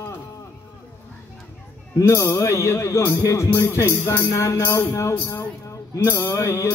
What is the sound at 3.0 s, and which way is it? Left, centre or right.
A man's voice, left.